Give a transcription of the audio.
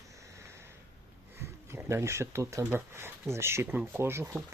І далі тут на защитному кожуху.